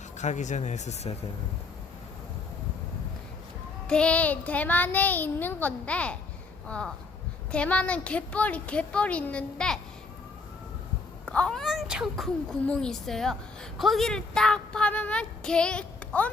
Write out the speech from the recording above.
가기 전에 했었어야 되는데. 대만에 있는 건데, 대만은 갯벌이 있는데 엄청 큰 구멍이 있어요. 거기를 딱 파면.